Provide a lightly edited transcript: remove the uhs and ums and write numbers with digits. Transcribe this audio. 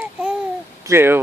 Good.